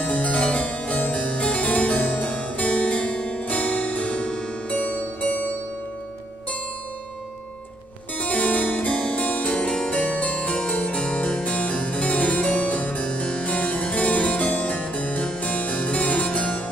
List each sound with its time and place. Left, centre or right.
0.0 s harpsichord: left
8.2 s harpsichord: left
9.5 s harpsichord: left
9.8 s music: left
10.8 s harpsichord: left